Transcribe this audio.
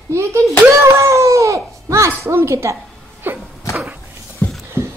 You can do it! Nice, let me get that.